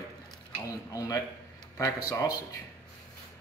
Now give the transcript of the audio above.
On that pack of sausage.